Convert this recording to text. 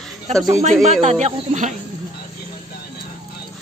Tapos Sa video eh, oh. kumain bata, di ako kumain.